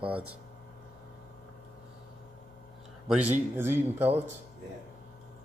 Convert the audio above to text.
Pods. But is he eating pellets? Yeah.